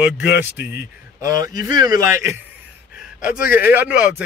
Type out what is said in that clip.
Augusti. You feel me? Like, I took it. I knew I would take.